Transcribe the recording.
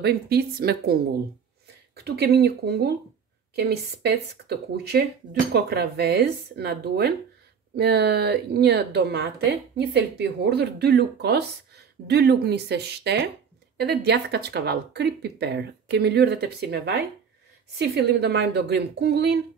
Bëjmë picë me kungull. Këtu kemi një kungull, kemi spec të kuqe, dy kokrra vezë na duhen, një domate, një thelpi hudhër, dy lugë kos, dy lugë niseshte, edhe djathë kaçkavall, kripë, piper. Kemi lyer dhe tepsinë me vaj. Si fillim do marrim, do grim kungullin.